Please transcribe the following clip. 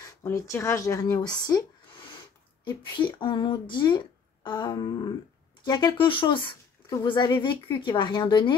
Dans les tirages derniers aussi. Et puis, on nous dit qu'il y a quelque chose que vous avez vécu qui va rien donner.